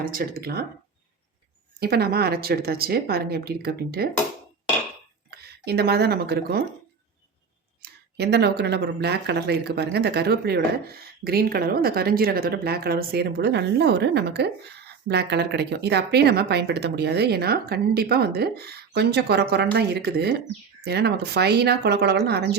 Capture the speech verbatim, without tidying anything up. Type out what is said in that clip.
அரைச்சி எடுத்துக்கலாம். இப்போ நம்ம அரைச்சி எடுத்தாச்சு. பாருங்கள் எப்படி இருக்குது அப்படின்ட்டு. இந்த மாதிரி தான் நமக்கு இருக்கும். எந்த அளவுக்கு நல்லா ஒரு பிளாக் கலரில் இருக்குது பாருங்கள். இந்த கருவேப்பிலையோட க்ரீன் கலரும் இந்த கருஞ்சீரகத்தோட பிளாக் கலரும் சேரும்பொழுது நல்லா ஒரு நமக்கு பிளாக் கலர் கிடைக்கும். இதை அப்படியே நம்ம பயன்படுத்த முடியாது. ஏன்னா கண்டிப்பாக வந்து கொஞ்சம் கொர கொரன்னு தான் இருக்குது. ஏன்னா நமக்கு ஃபைனாக கொல கொல கொலன்னு அரைஞ்சி.